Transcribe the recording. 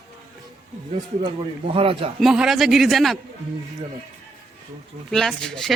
Dinajpur Rajbari Maharaja. Maharaja Girijanath. Last.